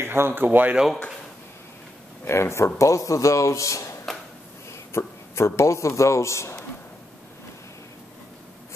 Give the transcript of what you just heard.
Hunk of white oak, and for both of those,